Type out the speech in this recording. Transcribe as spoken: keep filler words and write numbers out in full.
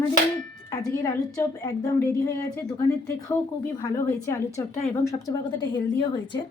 আমাদের আজকের আলুর চপ একদম রেডি হয়ে গেছে। দোকানের থেকেও খুবই ভালো হয়েছে আলুর চপটা এবং সবচেয়ে বড় কথাটা হেলদিও হয়েছে।